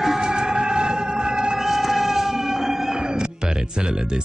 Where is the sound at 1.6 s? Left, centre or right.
Centre.